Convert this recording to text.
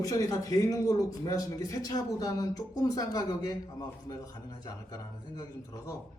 옵션이 다 돼 있는 걸로 구매하시는 게 새 차보다는 조금 싼 가격에 아마 구매가 가능하지 않을까라는 생각이 좀 들어서.